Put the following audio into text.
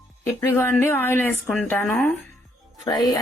ఇప్పుడు ఇగోండి ఆయిల్ వేసుకుంటాను. ఫ్రై.